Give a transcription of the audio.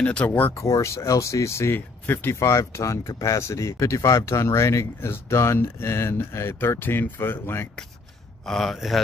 And it's a workhorse LCC, 55-ton capacity. 55-ton rating is done in a 13-foot length. It has